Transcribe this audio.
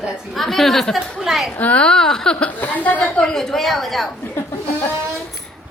અમે મસ્ત ફૂલાય. હા. અંદર જતો રહ્યો, જોયા આવો, જાઓ.